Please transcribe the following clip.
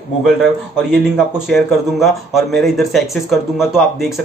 Google drive, और ये link आपको शेयर कर दूंगा और मेरे इधर से एक्सेस कर दूंगा, तो आप देख सकते।